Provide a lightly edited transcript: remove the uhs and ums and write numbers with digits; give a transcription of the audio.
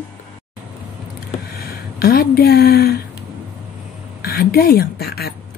Ada yang taat.